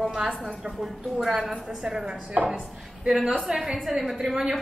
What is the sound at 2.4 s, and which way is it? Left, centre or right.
Speech, right.